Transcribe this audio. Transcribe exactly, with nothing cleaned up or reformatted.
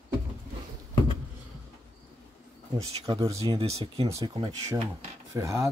Um esticadorzinho desse aqui, não sei como é que chama, ferrado.